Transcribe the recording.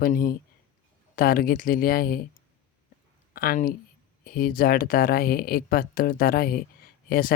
पण ही तार घेतलेली आहे आणि ही जाड तार आहे, एक पातळ तार आहे. या.